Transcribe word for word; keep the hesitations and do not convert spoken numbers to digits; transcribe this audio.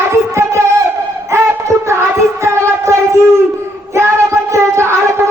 হাদিস থেকে এক টুকরা হাদিস তেলাওয়াত করেছি, এর উপর কিছু আলোচনা।